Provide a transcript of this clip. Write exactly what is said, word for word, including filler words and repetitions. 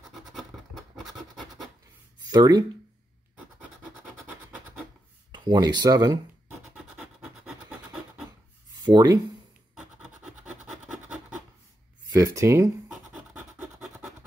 thirty, twenty-seven, forty, fifteen,